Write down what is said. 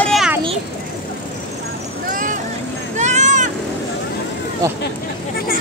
Coreani. Oh.